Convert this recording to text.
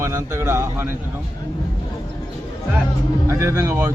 మనంతా కూడా ఆహ్వానించడం, అదేవిధంగా.